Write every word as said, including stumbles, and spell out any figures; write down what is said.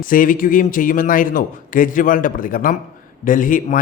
സേവിക്കുകയും ചെയ്യുമെന്നായിരുന്നു കേജ്രിവാളിന്റെ പ്രതികരണം. ഡൽഹി.